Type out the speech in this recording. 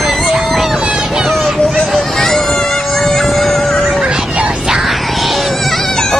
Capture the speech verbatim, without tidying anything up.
I'm so sorry.